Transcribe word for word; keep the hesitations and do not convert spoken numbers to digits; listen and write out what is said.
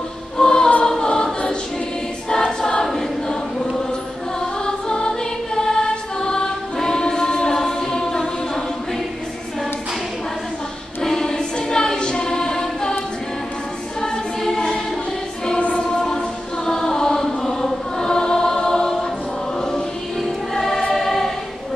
Of all the trees that are in the wood, the holly bears the Ring Christmas bells, ding dong, ding dong, ring Christmas bells, ding dong, ding dong. Ring Christmas bells, shepherds, in this world. Come, oh, come, all ye faithful.